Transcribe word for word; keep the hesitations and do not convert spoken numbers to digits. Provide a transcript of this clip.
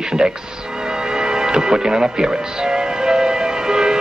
X to put in an appearance.